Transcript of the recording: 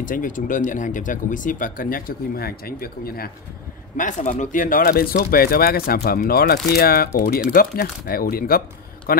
Tránh việc trùng đơn, nhận hàng, kiểm tra cùng với ship và cân nhắc trước khi mua hàng, tránh việc không nhận hàng. Mã sản phẩm đầu tiên đó là bên shop về cho bác cái sản phẩm đó là cái ổ điện gấp nhá. Đấy, ổ điện gấp. Con